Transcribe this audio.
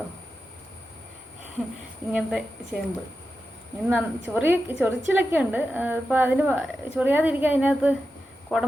ഇങ്ങനത്തെ ചേമ്പ്. ഇന്ന് ചൊറിച്ചിലൊക്കെ ഉണ്ട്. അപ്പോൾ അതിന് ചൊറിയാതിരിക്കാൻ അതിനകത്ത് കുടം.